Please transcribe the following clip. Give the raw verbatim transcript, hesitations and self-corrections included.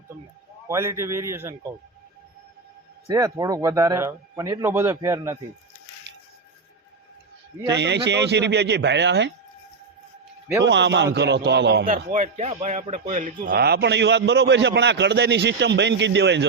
તમને quality variation કહું. છે થોડુંક વધારે, બરાબર. પણ એટલો બધો ફેર નથી. ઈ આ તો મેં કહું એસી એસી રૂપિયા જે ભાડ્યા હે, શું આમ આમ કરો તો હાલો આમ. પોઈન્ટ ક્યાં ભાઈ, આપણે કોઈ લીધું છે? હા, પણ એ વાત બરોબર છે, પણ આ કડદાની સિસ્ટમ બંધ કરી દેવાની.